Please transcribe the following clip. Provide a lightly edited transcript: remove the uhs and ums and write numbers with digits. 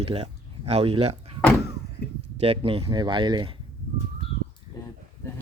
อีกแล้ว เอาอีกแล้ว แจ็คนี่ไม่ไหวเลย แต่